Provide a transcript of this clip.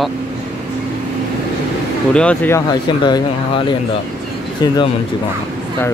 56247号海线北线花莲的新正门莒光号。